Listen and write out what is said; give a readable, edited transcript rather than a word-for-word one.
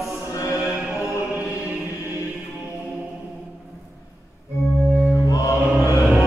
Svého lidu. Chvalme.